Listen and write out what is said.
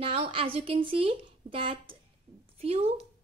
Now as you can see that few